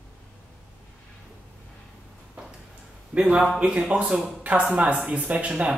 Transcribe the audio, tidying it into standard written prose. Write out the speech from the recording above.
Meanwhile, we can also customize the inspection time.